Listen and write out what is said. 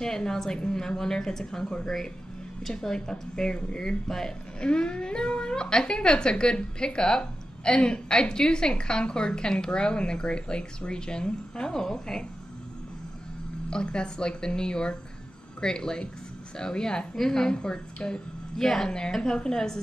It and I was like, I wonder if it's a Concord grape, which I feel like that's very weird, but No, I don't. I think that's a good pickup. And I do think Concord can grow in the Great Lakes region. Oh, okay. Like that's like the New York Great Lakes. So yeah, I think Concord's good. Yeah, in there. And Poconos is.